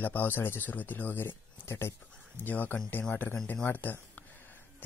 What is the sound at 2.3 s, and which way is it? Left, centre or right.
Speech, left.